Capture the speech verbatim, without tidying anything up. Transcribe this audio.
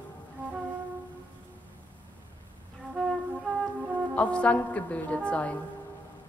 Auf Sand gebildet sein.